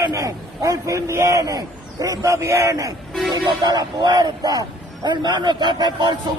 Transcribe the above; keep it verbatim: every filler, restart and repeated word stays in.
El fin viene, Cristo viene, Cristo está a la puerta. Hermano, escape por su